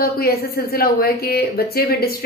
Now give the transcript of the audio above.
कोई ऐसा सिलसिला हुआ है कि बच्चे में?